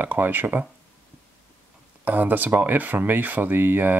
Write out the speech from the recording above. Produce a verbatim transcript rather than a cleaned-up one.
That quiet shutter. And that's about it from me for the uh,